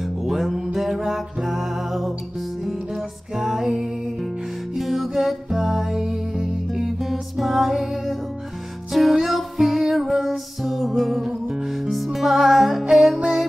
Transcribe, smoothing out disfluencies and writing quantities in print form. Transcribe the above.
When there are clouds in the sky, you get by if you smile through your fear and sorrow. Smile and maybe.